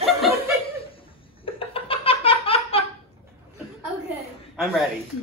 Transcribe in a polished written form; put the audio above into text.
Okay. I'm ready.